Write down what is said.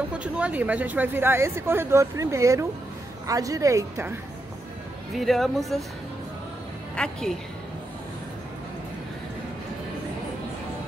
Continua ali, mas a gente vai virar esse corredor primeiro à direita. Viramos aqui.